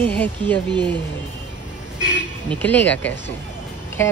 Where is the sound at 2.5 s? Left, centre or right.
Centre.